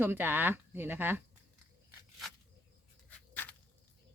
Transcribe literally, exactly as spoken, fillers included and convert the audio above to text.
ชมจ๋านี่นะคะ